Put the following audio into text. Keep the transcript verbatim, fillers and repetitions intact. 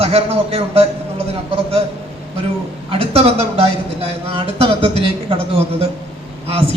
സഹകരണമൊക്കെ ഉണ്ട് എന്നുള്ളതിനപ്പുറത്ത് ഒരു അടുത്ത ബന്ധമുണ്ടായിരുന്നില്ല. എന്നാൽ അടുത്ത ബന്ധത്തിലേക്ക് കടന്നു വന്നത് ആ.